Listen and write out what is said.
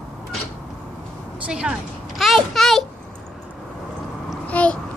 Say hi. Hey, hey. Hey.